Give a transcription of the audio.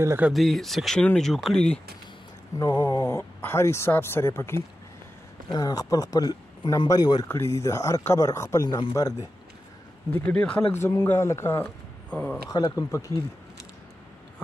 لکه دې سیکشنونه جوړ کړي دي، نو هر حساب سره پکې خپل خپل نمبر یې ورکړي دي، د هر قبر خپل نمبر دی. دې کې ډېر خلک زمونږ لکه خلک هم پکې دي.